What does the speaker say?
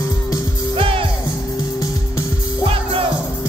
3, 4.